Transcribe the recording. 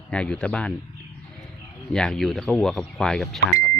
อยากอยู่แต่บ้าน อยากอยู่แต่ก็วัวกับควายกับช้างกับ